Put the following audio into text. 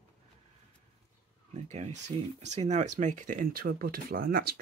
There you go, see now it's making it into a butterfly, and that's